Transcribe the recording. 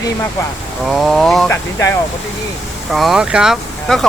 นี่มากกว่า อ๋อ ตัดสินใจออกมาที่นี่ อ๋อครับต้องขอ